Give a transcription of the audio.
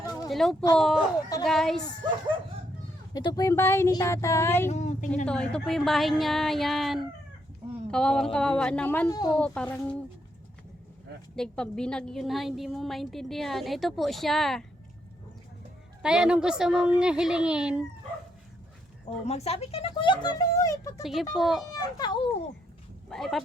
Hello po, guys. Ito po yung bahay ni tatay. Ito po yung bahay niya. Yan. Kawawang kawawa naman po. Parang pabinag yun ha, hindi mo maintindihan. Ito po siya. Tay, anong gusto mong hilingin? Oh, magsabi ka na, Kuya Kaloy. Sige po. Yan tao.